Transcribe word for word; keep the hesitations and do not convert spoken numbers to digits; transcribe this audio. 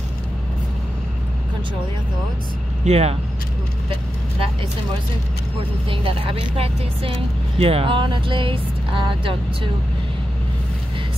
Control your thoughts. Yeah. But that is the most important thing that I've been practicing Yeah. on, at least. Uh, don't to.